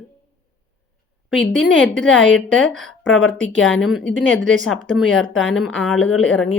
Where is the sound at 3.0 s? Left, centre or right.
Left.